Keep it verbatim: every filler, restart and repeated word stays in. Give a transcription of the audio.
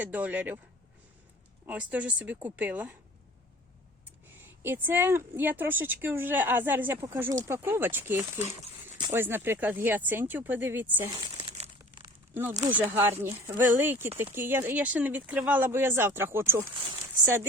Доларів. Ось теж собі купила. І це я трошечки вже, а зараз я покажу упаковочки, які. Ось, наприклад, гіацинтів, подивіться. Ну, дуже гарні, великі такі. Я, я ще не відкривала, бо я завтра хочу садити.